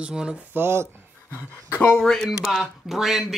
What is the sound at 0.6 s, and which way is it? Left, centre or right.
Speech, right.